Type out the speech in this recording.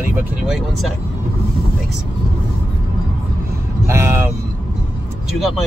But can you wait 1 sec? Thanks. Do you got my